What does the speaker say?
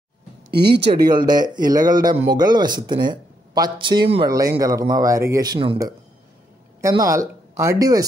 ഈ ചെടികളുടെ ഇലകളുടെ മുകൾ വശത്തിന് പച്ചയും വെള്ളയും കലർന്ന വാരിഗേഷൻ ഉണ്ട്. എന്നാൽ അടിവശ